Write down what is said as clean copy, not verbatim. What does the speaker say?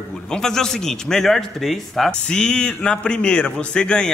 Vamos fazer o seguinte, melhor de três, tá? Se na primeira você ganhar,